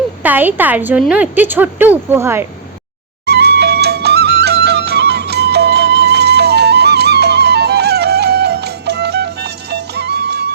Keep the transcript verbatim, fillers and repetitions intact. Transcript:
তাই তার জন্য একটি ছোট্ট উপহার।